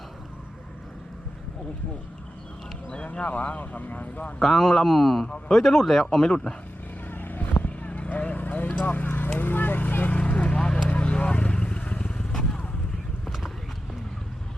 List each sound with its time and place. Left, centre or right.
2.9 s speech: left
4.4 s a man's voice: centre
7.1 s vehicle: left
9.0 s speech: left
9.4 s a sound: left
10.2 s vehicle: left
13.2 s clip-clop: centre